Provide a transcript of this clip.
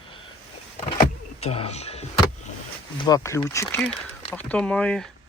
Так. Два ключики авто має.